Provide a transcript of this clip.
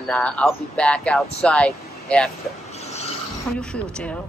I'll be back outside after. How you feel, Jill?